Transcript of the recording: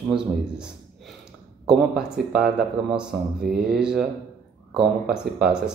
Últimos meses. Como participar da promoção? Veja como participar.